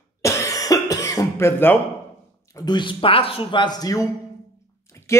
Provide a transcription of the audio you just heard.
Perdão, do espaço vazio que